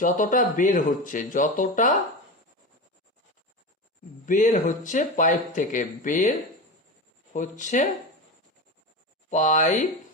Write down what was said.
যতটা বের হচ্ছে, যতটা বের হচ্ছে পাইপ থেকে, বের হচ্ছে পাইপ।